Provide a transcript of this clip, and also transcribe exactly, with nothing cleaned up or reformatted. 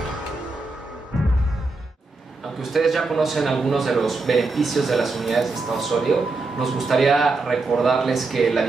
Aunque ustedes ya conocen algunos de los beneficios de las unidades de estado sólido, nos gustaría recordarles que la